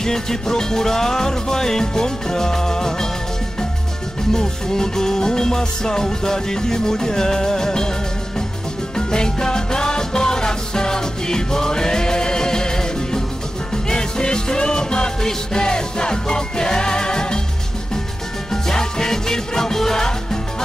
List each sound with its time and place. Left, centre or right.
0.0 s music: centre
4.3 s music: centre
8.9 s music: centre
18.5 s music: centre